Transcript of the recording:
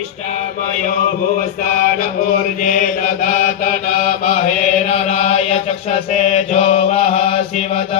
इष्टामयो भुवस्तान ऊर्जे ददातन महेरराय चक्षसे जो वः शिवत।